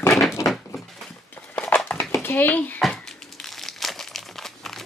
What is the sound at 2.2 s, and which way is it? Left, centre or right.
Speech, left.